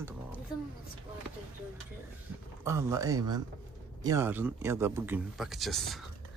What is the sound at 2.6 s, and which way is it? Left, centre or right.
Speech, centre.